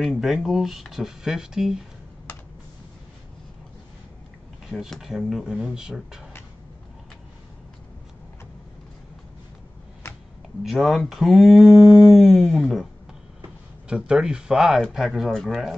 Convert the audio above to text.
Green Bengals to 50. Here's a Cam Newton insert. John Kuhn to 35, Packers autograph.